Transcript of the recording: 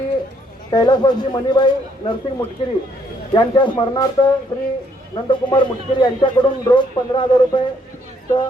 कैलासवासी मणिबाई नरसिंग मुटकिरी यांच्या स्मरणार्थ श्री नंदकुमार मुटकिरी यांच्याकडून रोख 15,000 रुपये.